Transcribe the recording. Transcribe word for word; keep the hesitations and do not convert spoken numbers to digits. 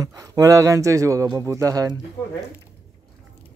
Wala kang choice, wala kang mapuntahan. You call him?